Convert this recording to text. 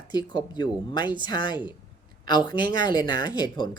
ที่คบอยู่ไม่ใช่ เอาง่าย ๆเลยนะ เหตุผล